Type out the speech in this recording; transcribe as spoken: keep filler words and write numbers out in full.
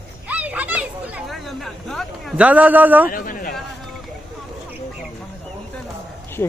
যা যা যা যাও।